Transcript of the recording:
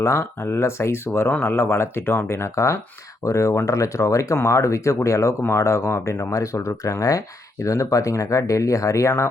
நல்ல சைஸ் வரும். நல்லா வளர்த்திட்டோம் அப்படின்னாக்கா ஒரு 1.5 லட்ச ரூபா வரைக்கும் மாடு விற்கக்கூடிய அளவுக்கு மாடாகும் அப்படின்ற மாதிரி சொல்லியிருக்கிறாங்க. இது வந்து பார்த்தீங்கன்னாக்கா டெல்லி ஹரியானா.